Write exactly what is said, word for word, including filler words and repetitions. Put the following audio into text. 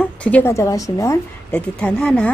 두 개 가져가시면 레드탄 하나.